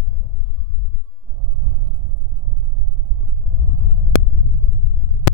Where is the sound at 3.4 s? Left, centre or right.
Left.